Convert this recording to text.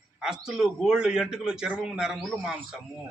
అస్థులు, గోళ్ళు, ఎంటుకలు, చర్మము, నరములు, మాంసము.